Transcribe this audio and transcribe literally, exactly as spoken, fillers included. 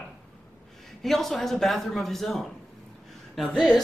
He also has a bathroom of his own. Now this